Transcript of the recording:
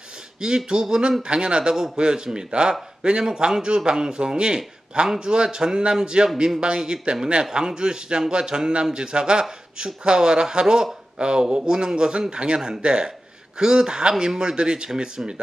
이 두 분은 당연하다고 보여집니다. 왜냐하면 광주방송이 광주와 전남 지역 민방이기 때문에 광주시장과 전남지사가 축하하러 오는 것은 당연한데 그 다음 인물들이 재밌습니다.